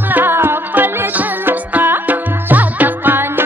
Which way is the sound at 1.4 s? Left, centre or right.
Right.